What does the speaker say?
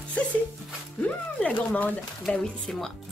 Ceci. La gourmande. Ben oui, c'est moi.